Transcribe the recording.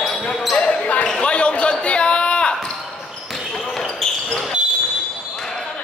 喂，用盡啲啊！